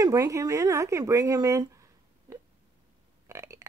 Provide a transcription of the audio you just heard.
Bring him in. I can bring him in.